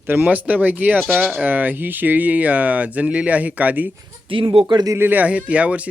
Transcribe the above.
तर मस्तपैकी आता ही शेळी जनलेली आहे कादी. 3 बोकड दिलेले आहेत यावर्षी.